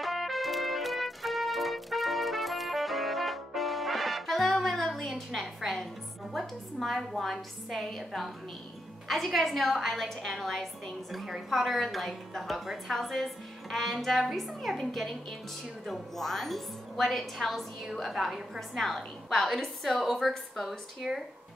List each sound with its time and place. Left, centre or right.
0.0 s music: centre
4.9 s a sound: centre
6.3 s a woman's voice: centre
18.8 s a woman's voice: centre
21.0 s speech: centre